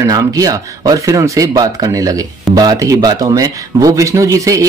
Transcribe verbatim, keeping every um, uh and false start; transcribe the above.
प्रणाम किया और फिर उनसे बात करने लगे। बात ही बातों में वो विष्णु जी से।